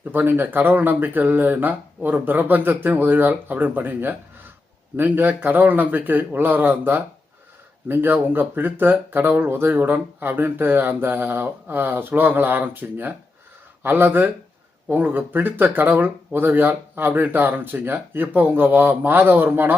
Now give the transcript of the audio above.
இப்போ நீங்கள் கடவுள் நம்பிக்கை இல்லைன்னா ஒரு பிரபஞ்சத்தின் உதவியால் அப்படின்னு பண்ணீங்க. நீங்கள் கடவுள் நம்பிக்கை உள்ளவராக இருந்தால் நீங்கள் உங்கள் பிடித்த கடவுள் உதவியுடன் அப்படின்ட்டு அந்த ஸ்லோகங்களை ஆரம்பிச்சிங்க. அல்லது உங்களுக்கு பிடித்த கடவுள் உதவியால் அப்படின்ட்டு ஆரம்பிச்சிங்க. இப்போ உங்கள் மாத வருமானம்.